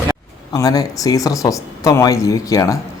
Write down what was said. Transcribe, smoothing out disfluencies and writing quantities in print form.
അങ്ങനെ സീസർ സ്വസ്ഥമായി ജീവിക്കുകയാണ്.